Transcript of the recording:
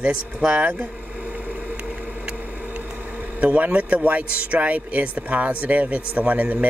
This plug. The one with the white stripe is the positive. It's the one in the middle.